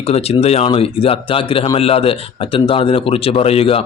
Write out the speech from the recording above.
ചിന്തയാണ് ഇത്. അത്യാഗ്രഹമല്ലാതെ മറ്റെന്താണ് ഇതിനെക്കുറിച്ച് പറയുക?